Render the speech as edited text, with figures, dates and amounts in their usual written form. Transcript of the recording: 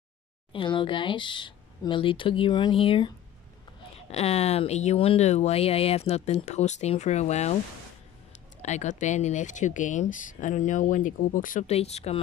Hello guys, Melito Giron here. If you wonder why I have not been posting for a while, I got banned in F2 games. I don't know when the Roblox updates come.